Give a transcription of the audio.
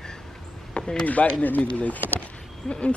He ain't biting at me today. Mm-mm.